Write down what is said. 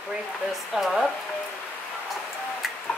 Break this up.